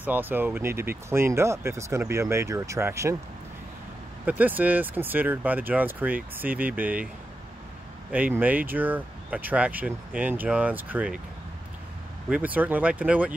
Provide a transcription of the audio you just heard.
Also would need to be cleaned up if it's going to be a major attraction. But this is considered by the Johns Creek CVB a major attraction in Johns Creek. We would certainly like to know what